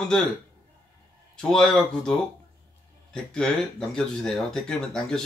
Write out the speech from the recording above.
여러분들 좋아요와 구독, 댓글 남겨주세요. 댓글